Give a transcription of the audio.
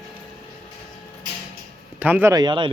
थांब जरा, या राहिलो.